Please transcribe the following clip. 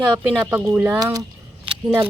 Pinapagulang.